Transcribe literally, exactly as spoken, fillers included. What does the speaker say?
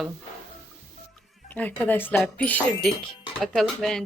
Arkadaşlar pişirdik. Bakalım beğenecek.